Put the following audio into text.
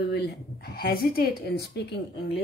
We will hesitate in speaking English.